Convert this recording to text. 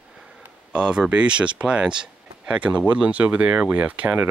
of herbaceous plants. Heck, in the woodlands over there, we have Canada.